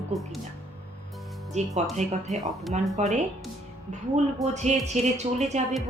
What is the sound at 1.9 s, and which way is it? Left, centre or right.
A woman's voice, right.